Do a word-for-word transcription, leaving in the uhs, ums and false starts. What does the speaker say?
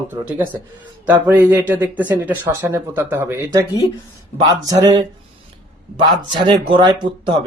ঠিক আছে। তারপরে এই যে এটা দেখতেছেন, এটা শ্মশানে পোতাতে হবে। এটা কি বাদঝাড়ে বাদঝাড়ে গোড়ায় পুঁততে হবে।